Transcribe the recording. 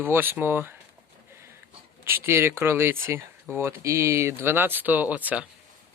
8 4 кролиці. Вот. І 12-го оця.